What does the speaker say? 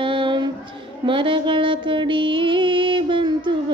ಮರಗಳ ಕಡಿಯೇ ಬಂತು.